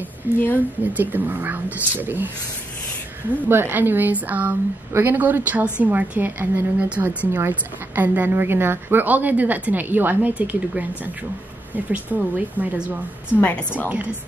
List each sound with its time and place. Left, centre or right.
0.3 s a woman's voice: right
3.4 s a woman's voice: right
11.7 s a woman's voice: centre